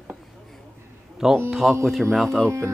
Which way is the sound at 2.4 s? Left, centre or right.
Right.